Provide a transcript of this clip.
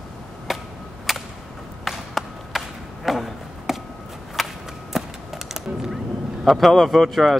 Appella votre